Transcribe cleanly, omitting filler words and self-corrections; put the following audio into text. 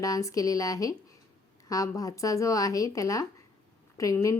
Dance केलेला आहे. हा भाचा जो आहे त्याला प्रेग्नेंट.